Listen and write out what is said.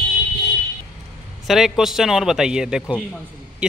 Sir एक question और बताइए, देखो।